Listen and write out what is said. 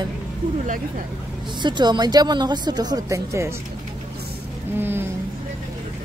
ছোট, এটা মনে হয় ছোট ফুরতেন শেষ।